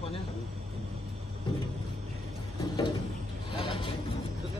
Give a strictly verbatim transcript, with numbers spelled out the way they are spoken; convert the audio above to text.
Pokoknya.